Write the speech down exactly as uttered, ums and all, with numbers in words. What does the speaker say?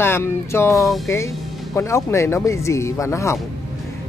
Làm cho cái con ốc này nó bị rỉ và nó hỏng.